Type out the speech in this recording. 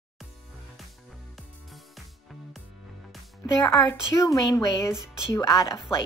There are two main ways to add a flight.